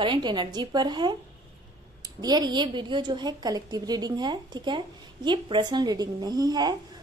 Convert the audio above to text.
Current energy पर है। Dear, ये वीडियो जो है कलेक्टिव रीडिंग है, ठीक है, ये पर्सनल रीडिंग नहीं है।